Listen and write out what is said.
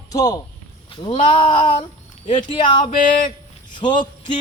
লাল এটি আবেগ, শক্তি।